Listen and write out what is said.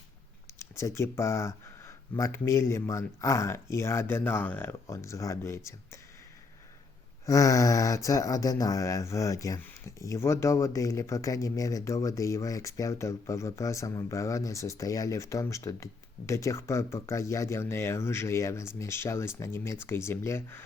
Це типа Макмілліман, і Аденауер, он згадується. Це Аденауер вроде. Его доводы, или по крайней мере доводы его экспертов по вопросам обороны, состояли в том, что до тех пор, пока ядерное оружие размещалось на немецкой земле,